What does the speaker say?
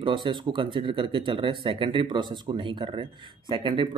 Process को consider करके चल रहे हैं, सेकेंडरी प्रोसेस को नहीं कर रहे। सेकेंडरी।